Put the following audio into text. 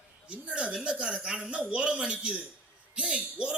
என்னடா வெள்ளைக்கார காணும்னா ஓரமா நிக்குது. டேய், ஓரம்.